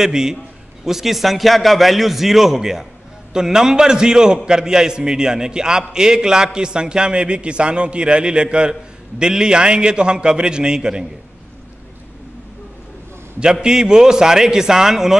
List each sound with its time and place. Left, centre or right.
0.0 s a man's voice: centre
13.4 s a man's voice: centre